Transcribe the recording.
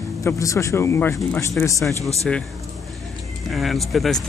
Então por isso que eu acho mais interessante você, nos pedais.